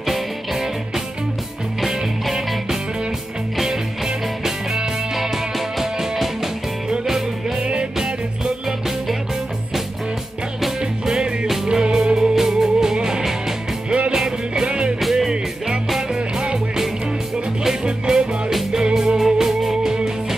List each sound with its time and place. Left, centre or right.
0.0 s music: centre
8.6 s music: centre
10.8 s music: right
11.4 s music: centre
11.8 s music: centre
13.8 s music: right
14.1 s music: centre
15.0 s music: centre